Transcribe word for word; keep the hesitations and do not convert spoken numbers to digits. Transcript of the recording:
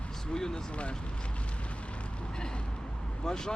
Свою незалежність. Бажаю.